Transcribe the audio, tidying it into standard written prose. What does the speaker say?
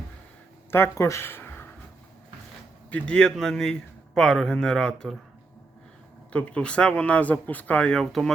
Також під'єднаний парогенератор. Тобто все вона запускає автоматично.